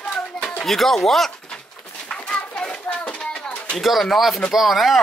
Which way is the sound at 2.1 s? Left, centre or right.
Left.